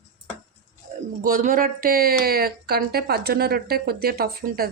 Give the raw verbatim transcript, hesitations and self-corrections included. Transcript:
గోధుమ రొట్టె కంటే పజ్జొన్న రొట్టె కొద్దిగా టఫ్ ఉంటుంది.